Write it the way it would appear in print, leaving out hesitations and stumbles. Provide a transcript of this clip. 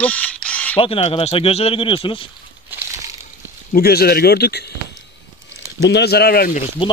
Bakın arkadaşlar, gözleri görüyorsunuz. Bu gözleri gördük. Bunlara zarar vermiyoruz. Bunlar